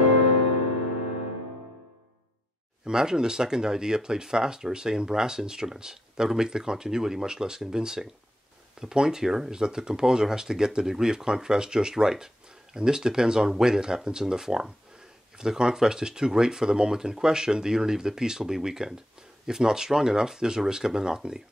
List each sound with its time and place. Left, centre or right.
2.8 s speech: centre